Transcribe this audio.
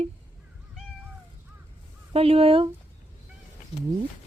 빨리 와요. 응?